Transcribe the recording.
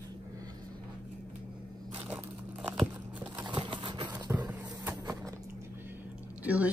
Delicious.